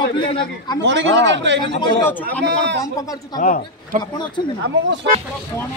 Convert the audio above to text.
ଆମେ କଣ ବମ୍ ପକାଉଛୁ? ଆପଣ ଅଛନ୍ତି? ଆମକୁ। କଣ?